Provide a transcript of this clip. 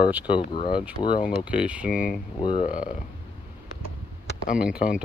Pirates Cove Garage. We're on location. I'm in contact.